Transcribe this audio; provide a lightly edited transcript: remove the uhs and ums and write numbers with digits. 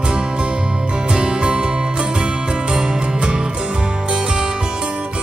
(no speech)